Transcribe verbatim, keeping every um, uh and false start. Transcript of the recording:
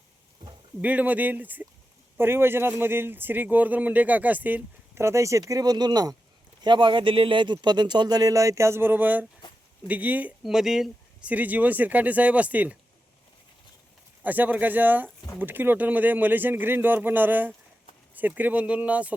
बीडमधील परिवैजनाथमधील श्री गोवर्धन मुंडे काका असतील, तर आता हे शेतकरी बंधूंना ह्या भागात दिलेले आहेत, उत्पादन चालू झालेलं आहे. त्याचबरोबर दिघीमधील श्री जीवन शिरकांडे साहेब असतील, अशा प्रकारच्या बुटकी लोटनमध्ये Malaysian green dwarf नारळ शेतकरी बंधूंना.